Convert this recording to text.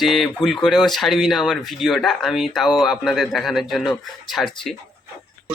যে ভুল করেও ছাড়বি না আমার ভিডিওটা, আমি তাও আপনাদের দেখানোর জন্য ছাড়ছি।